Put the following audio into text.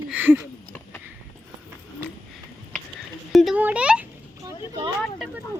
എന്ത് മൂട്?